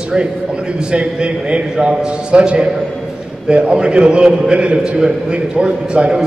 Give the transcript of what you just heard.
Straight. I'm gonna do the same thing when Andrew's dropping his sledgehammer, that I'm gonna get a little preventative to it and lean it towards me because I know he's